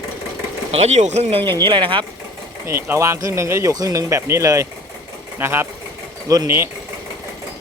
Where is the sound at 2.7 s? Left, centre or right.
Right.